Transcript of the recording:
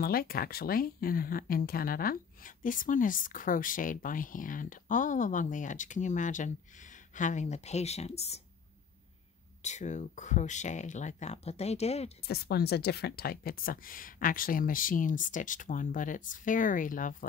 The lake, actually, in Canada. This one is crocheted by hand all along the edge. Can you imagine having the patience to crochet like that? But they did. This one's a different type. It's actually a machine stitched one, but it's very lovely.